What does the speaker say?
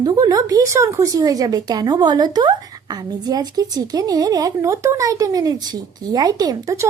বন্ধুগুলো ভীষণ খুশি হয়ে যাবে। কেন বলো তো? আমি যে আজকে চিকেনের এক নতুন আইটেম এনেছি। কি আইটেম তো?